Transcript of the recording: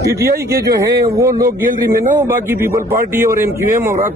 PTI के जो हैं वो लोग गैलरी में ना हो, बाकी पीपल पार्टी और MQM और।